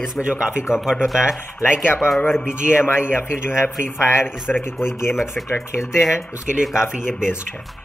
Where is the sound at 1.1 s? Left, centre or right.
Centre.